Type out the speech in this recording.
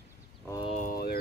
Oh, there.